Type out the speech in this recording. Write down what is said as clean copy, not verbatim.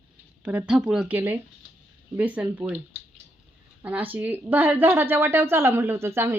परत थापुळं केलंय, बेसन पोळी. आणि अशी बाहेर झाडाच्या वाट्यावर चाला म्हटलं होतं चांगलं.